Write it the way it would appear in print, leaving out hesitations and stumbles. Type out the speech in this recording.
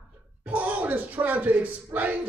Paul is trying to explain